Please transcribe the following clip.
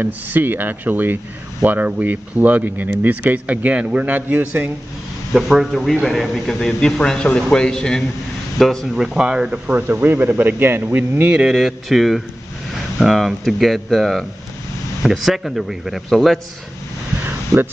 See actually what are we plugging in. In this case, again, we're not using the first derivative because the differential equation doesn't require the first derivative, but again, we needed it to get the second derivative. So let's